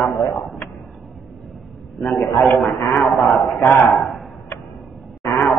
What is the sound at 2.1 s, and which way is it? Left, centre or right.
A man's voice, centre.